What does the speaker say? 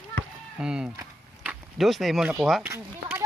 Dos na imo nakuha.